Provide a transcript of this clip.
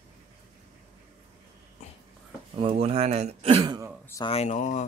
M42 này size nó.